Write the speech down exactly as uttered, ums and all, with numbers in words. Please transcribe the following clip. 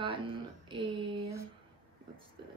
Gotten a, what's this?